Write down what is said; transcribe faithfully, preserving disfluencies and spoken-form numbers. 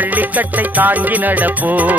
பள்ளிக்கட்டை தாங்கி நடப்போம்.